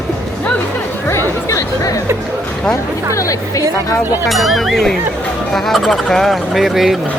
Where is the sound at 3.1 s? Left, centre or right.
Left.